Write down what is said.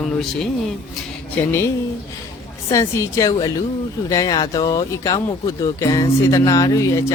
တို့ရှင်၊ ယနေ့ ဆန်ဆီကြက်ဥအလှူ လှူဒါန်းရသော ဤကောင်းမှုကုသိုလ်ကံ စေတနာတို့၏အကြ